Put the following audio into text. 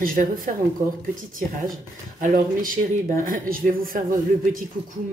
Je vais refaire encore petit tirage. Alors mes chéris, ben, je vais vous faire le petit coucou.